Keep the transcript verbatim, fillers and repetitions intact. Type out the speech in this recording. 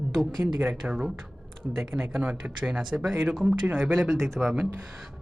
দক্ষিণ দিকের একটা রুট। দেখেন এখানেও একটা ট্রেন আছে বা এরকম ট্রেন অ্যাভেলেবেল দেখতে পাবেন।